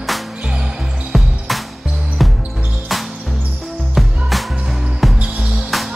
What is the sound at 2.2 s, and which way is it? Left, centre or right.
Basketball bounce, centre.